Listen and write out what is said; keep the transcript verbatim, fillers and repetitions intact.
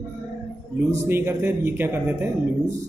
Loose नहीं करते, ये क्या कर देते हैं, लूज़।